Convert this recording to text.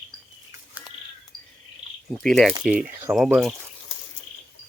เป็นปีแรกที่เขามาเบิ่ง